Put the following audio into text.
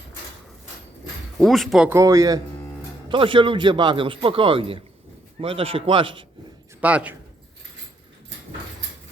Uspokoję. To się ludzie bawią, spokojnie. Można się kłaść, spać.